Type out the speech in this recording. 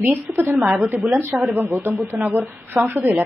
BSP প্রধান মায়াবতী বুলন্দশহর এবং গৌতমবুদ্ধনগর সংসদীয়।